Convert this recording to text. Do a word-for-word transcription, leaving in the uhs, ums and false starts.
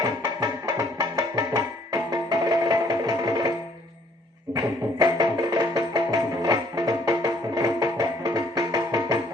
(no speech)